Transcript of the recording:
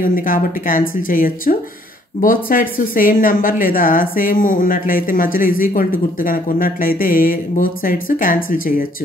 ఉంది కాబట్టి క్యాన్సిల్ చేయొచ్చు. Both sides same number లేదా సేమ్ ఉన్నట్లయితే, మధ్యలో is equal to గుర్తు కనుక ఉన్నట్లయితే both sides cancel చేయొచ్చు.